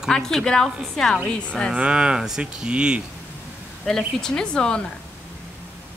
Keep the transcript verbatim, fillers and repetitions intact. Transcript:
Aqui, Grau Oficial, isso. É. Ah, esse aqui. Ele é fitnessona.